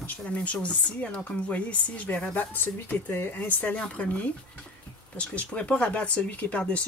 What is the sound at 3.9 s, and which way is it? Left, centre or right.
Speech, left.